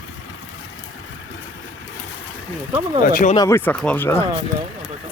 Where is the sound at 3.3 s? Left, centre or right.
Centre.